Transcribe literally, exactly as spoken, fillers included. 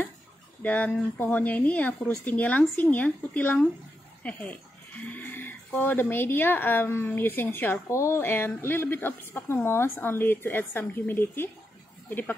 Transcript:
Dan pohonnya ini ya kurus tinggi langsing ya, kutilang. Hehe. For the media, I'm using charcoal and a little bit of sphagnum moss only to add some humidity. Jadi pakai.